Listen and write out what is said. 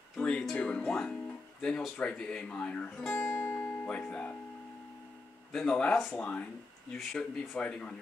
3, 2, and 1. Then he'll strike the A minor like that. Then the last line, you shouldn't be fighting on